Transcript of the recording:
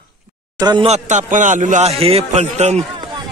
मित्रांनो, आता आपण आलेलो आहे फलटण.